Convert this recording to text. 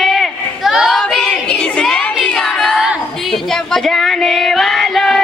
तो फिर किसने बिगाड़ा? जाने वालों।